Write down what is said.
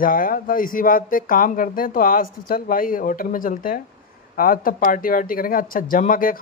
आया। तो इसी बात पे काम करते हैं, तो आज तो चल भाई होटल में चलते हैं, आज तो पार्टी वार्टी करेंगे, अच्छा जमा के।